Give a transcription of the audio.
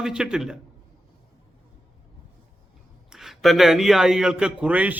സാധിച്ചിട്ടില്ല. തന്റെ അനുയായികൾക്ക്.